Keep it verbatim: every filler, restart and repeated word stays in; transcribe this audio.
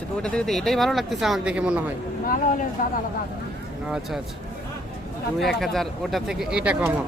তো ওটা থেকে তো এটাই ভালো লাগতেছে আমাকে দেখে মনে হয়। ভালো হলে দাদা আলাদা আছে না। আচ্ছা আচ্ছা, দুই এক হাজার ওটা থেকে এটা কম হবে।